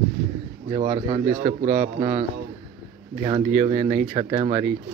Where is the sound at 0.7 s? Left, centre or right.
Right.